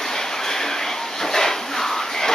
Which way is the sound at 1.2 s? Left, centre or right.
Centre.